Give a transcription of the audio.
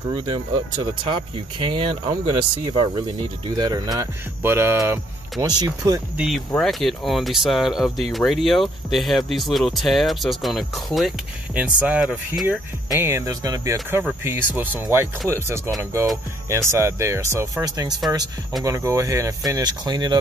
Screw them up to the top, you can. I'm gonna see if I really need to do that or not, but once you put the bracket on the side of the radio, they have these little tabs that's gonna click inside of here, and there's gonna be a cover piece with some white clips that's gonna go inside there. So first things first, I'm gonna go ahead and finish cleaning up.